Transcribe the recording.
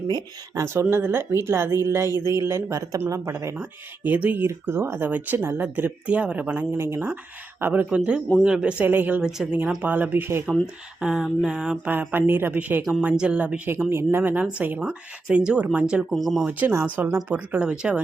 நான் சொன்னதில் வீட்டில் அது இல்லை இது இல்லைன்னு வருத்தம்லாம் பட வேணாம். எது இருக்குதோ அதை வச்சு நல்லா திருப்தியாக அவரை வணங்குனீங்கன்னா அவருக்கு வந்து உங்கள் சிலைகள் வச்சுருந்தீங்கன்னா பால் அபிஷேகம், பன்னீர் அபிஷேகம், மஞ்சள் அபிஷேகம் என்ன வேணாலும் செய்யலாம். செஞ்சு ஒரு மஞ்சள் குங்குமம் வச்சு நான் சொன்ன பொருட்களை வச்சு அவர்.